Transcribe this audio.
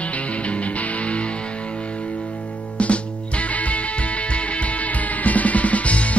(no speech)